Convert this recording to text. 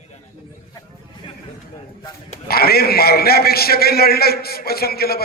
आम्ही मरण्यापेक्षा काही लढणं पसंत केलं.